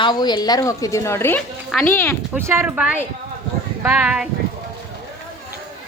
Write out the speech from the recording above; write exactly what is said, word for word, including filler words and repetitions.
ನಾವು ಎಲ್ಲರೂ ಹೋಗ್ತಿದ್ದೀವಿ ನೋಡ್ರಿ. ಅನಿ, ಹುಷಾರು, ಬಾಯ್ ಬಾಯ್.